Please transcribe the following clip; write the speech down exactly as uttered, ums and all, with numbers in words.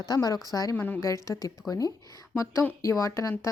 మరొకసారి మనం గరిటతో తిప్పుకొని మొత్తం ఈ వాటర్ అంతా.